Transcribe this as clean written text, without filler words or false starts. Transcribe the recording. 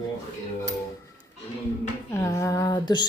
Душ.